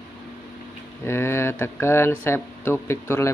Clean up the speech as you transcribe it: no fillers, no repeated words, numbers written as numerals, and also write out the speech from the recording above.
Tekan save to picture.